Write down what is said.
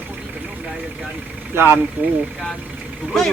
จานปู ถูกไหม